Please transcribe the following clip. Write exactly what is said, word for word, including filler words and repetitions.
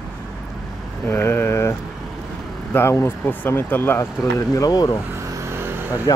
Eh, da uno spostamento all'altro del mio lavoro. Parliamo.